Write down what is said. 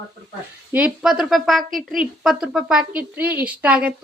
20 ರೂಪಾಯಿ ಪಾಕಿಟ್ ರೀ, 20 ರೂಪಾಯಿ ಪಾಕಿಟ್ ರೀ. ಇಷ್ಟ ಆಗೈತೆ.